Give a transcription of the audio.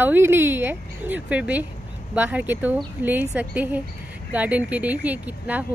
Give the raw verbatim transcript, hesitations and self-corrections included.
ही नहीं है, फिर भी बाहर के तो ले ही सकते हैं। गार्डन के देखिए कितना।